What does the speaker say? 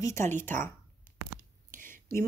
Vitalità. Vi